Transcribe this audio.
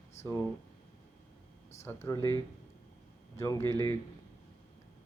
So Chhatra League, Jangi League.